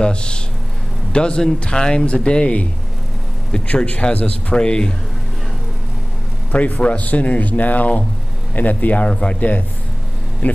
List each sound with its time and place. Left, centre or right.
0.0 s speech: left
3.5 s speech: left
6.5 s speech: left
9.1 s speech: left
10.4 s speech: left